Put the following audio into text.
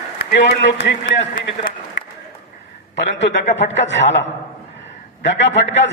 निवडणूक जिंकली असती मित्रांनो. परंतु दगाफटका झाला, दगाफटका.